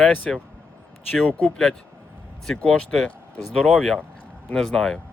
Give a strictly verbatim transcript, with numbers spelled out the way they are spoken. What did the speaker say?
Чи окуплять ці кошти здоров'я, не знаю.